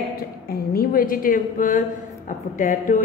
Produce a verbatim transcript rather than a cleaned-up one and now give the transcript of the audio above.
Any vegetable, a potato.